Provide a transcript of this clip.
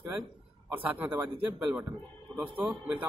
और साथ में दबा दीजिए बेल बटन को। तो दोस्तों मिलता हूँ।